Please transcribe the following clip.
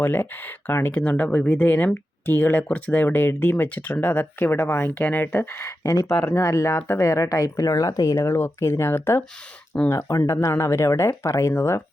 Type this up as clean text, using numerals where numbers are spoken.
പോലെ കാണിക്കുന്നുണ്ട്. വിവിധ ഇനം ടീകളെക്കുറിച്ച് ഇവിടെ എഴുതിയും വെച്ചിട്ടുണ്ട്. അതൊക്കെ ഇവിടെ വാങ്ങിക്കാനായിട്ട് ഞാനീ പറഞ്ഞതല്ലാത്ത വേറെ ടൈപ്പിലുള്ള തേയിലകളും ഒക്കെ ഇതിനകത്ത് ഉണ്ടെന്നാണ് അവരവിടെ പറയുന്നത്.